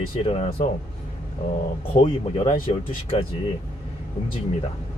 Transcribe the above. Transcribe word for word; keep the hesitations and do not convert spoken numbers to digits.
네 시에 일어나서 어, 거의 뭐 열한 시, 열두 시까지 움직입니다.